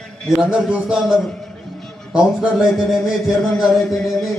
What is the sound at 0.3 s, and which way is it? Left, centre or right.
Speech, centre.